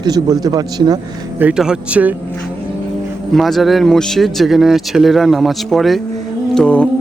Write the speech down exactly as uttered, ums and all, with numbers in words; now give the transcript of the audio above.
কিছু বলতে পারছি না। এইটা হচ্ছে মাজারের মসজিদ, যেখানে ছেলেরা নামাজ পড়ে। তো।